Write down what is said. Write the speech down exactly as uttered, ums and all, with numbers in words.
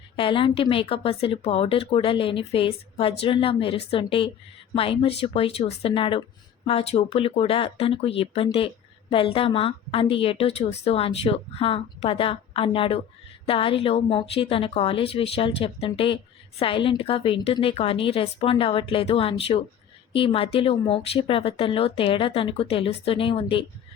ఎలాంటి మేకప్, అసలు పౌడర్ కూడా లేని ఫేస్ వజ్రంలా మెరుస్తుంటే మైమరిచిపోయి చూస్తున్నాడు. ఆ చూపులు కూడా తనకు ఇబ్బందే. వెళ్దామా అంది ఎటో చూస్తూ అంశు. హా పద అన్నాడు. దారిలో మోక్షి తన కాలేజ్ విషయాలు చెప్తుంటే సైలెంట్గా వింటుందే కానీ రెస్పాండ్ అవ్వట్లేదు అంశు. ఈ మధ్యలో మోక్షి ప్రవర్తనలో తేడా తనకు తెలుస్తూనే ఉంది.